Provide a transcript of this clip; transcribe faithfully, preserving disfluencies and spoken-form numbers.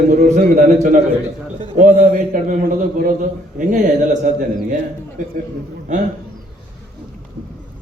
ಮೂರು ವರ್ಷ ನಾನೇ ಚೆನ್ನಾಗಿ ಬರುತ್ತೆ. ಹೋದ, ವೆಯ್ಟ್ ಕಡಿಮೆ ಮಾಡೋದು, ಬರೋದು. ಹೆಂಗಯ್ಯ ಇದೆಲ್ಲ ಸಾಧ್ಯ ನಿನಗೆ? ಹಾಂ.